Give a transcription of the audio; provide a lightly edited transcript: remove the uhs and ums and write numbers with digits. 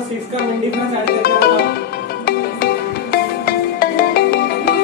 6 का mean difference add करके बताओ।